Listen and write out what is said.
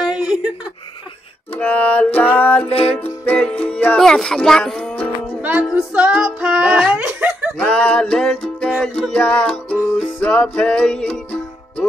Nga la leit peit ïa u sniang. Bad u sohphai. Nga leit peit ïa u sohphai.